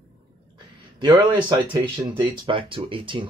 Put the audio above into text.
The earliest citation dates back to 18.